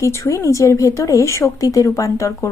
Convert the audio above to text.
কিছুই নিজের ভেতরে শক্তিতে রূপান্তর করুন।